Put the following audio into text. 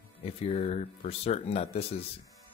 If you're for certain that this is